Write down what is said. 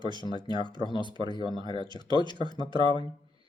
Пишу на днях прогноз по регіонах гарячих точках на травень.